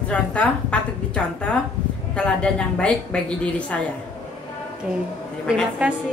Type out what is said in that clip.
Contoh, patut dicontoh, teladan yang baik bagi diri saya. Oke, terima kasih.